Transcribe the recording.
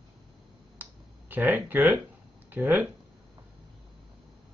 Okay, good, good.